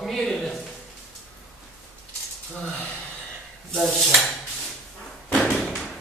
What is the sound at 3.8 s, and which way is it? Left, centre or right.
Dishes, centre.